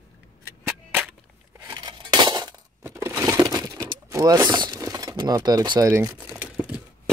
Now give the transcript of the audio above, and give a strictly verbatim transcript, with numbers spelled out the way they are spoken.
Well, that's not that exciting.